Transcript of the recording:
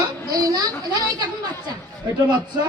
এই না, ধরো এইটা এখন বাচ্চা। এটা বাচ্চা।